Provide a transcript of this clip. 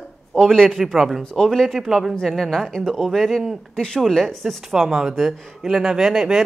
ஓவுலேட்டரி problems. ஓவுலேட்டரி problems என்னென்னா, இந்த ovarian டிஷ்யூவில் cyst form ஆகுது, இல்லைன்னா வேறு.